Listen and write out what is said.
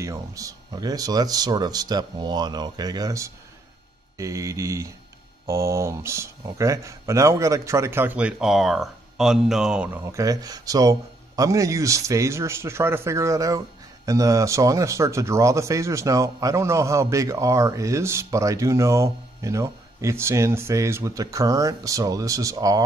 Ohms. Okay, so that's sort of step one, okay, guys? 80 ohms, okay? But now we're going to try to calculate R, unknown, okay? So I'm going to use phasors to try to figure that out. And so I'm going to start to draw the phasors. Now, I don't know how big R is, but I do know, you know, it's in phase with the current. So this is R.